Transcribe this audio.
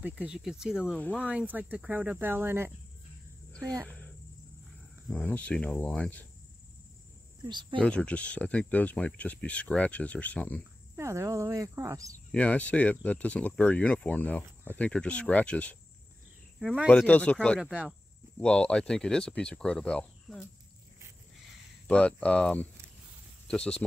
Because you can see the little lines like the Croton bell in it. See it? I don't see no lines. Those are just, I think those might just be scratches or something. No, they're all the way across. Yeah, I see it. That doesn't look very uniform though. I think they're just scratches. It reminds me of a Croton bell. But it does look like Well, I think it is a piece of Croton bell. But just a small